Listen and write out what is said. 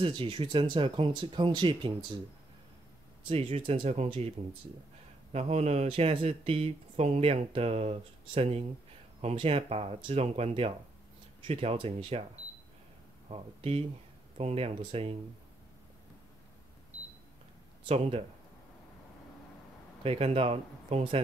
自己去侦测空气品质，自己去侦测空气品质。然后呢，现在是低风量的声音，我们现在把自动关掉，去调整一下。好，低风量的声音，中的，可以看到风扇。